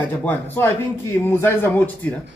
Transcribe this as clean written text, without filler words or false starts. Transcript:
Aja bwana. So I think muzaza mochitira.